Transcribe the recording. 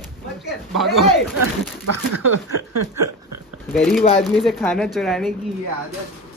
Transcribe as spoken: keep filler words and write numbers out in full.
मत कर। भागो भागो। गरीब आदमी से खाना चुराने की ये आदत।